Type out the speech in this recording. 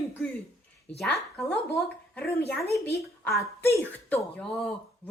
Я колобок, рум'яний бік. А ти хто? Я.